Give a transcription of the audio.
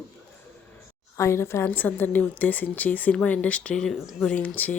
ఆయన ఫ్యాన్స్ అందరినీ ఉద్దేశించి సినిమా ఇండస్ట్రీ గురించి.